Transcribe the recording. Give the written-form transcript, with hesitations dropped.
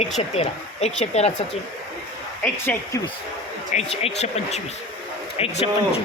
113, 113 Sachin, 121, 125, 125.